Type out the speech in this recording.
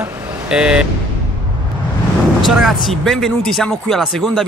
Ciao ragazzi, benvenuti, siamo qui alla seconda.